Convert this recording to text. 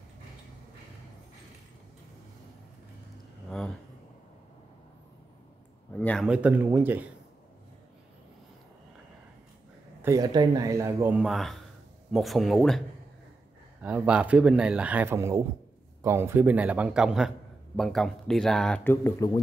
Nhà mới tinh luôn quý anh chị. Thì ở trên này là gồm một phòng ngủ này, và phía bên này là hai phòng ngủ, còn phía bên này là ban công ha, ban công đi ra trước được luôn quý.